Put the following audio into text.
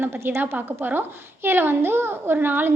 பற்றி தான் பார்க்க போகிறோம். இதில் வந்து ஒரு 4-5.